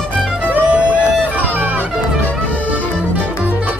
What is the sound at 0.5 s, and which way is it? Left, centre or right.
Music, right.